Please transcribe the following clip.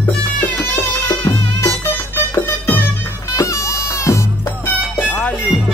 Ayo.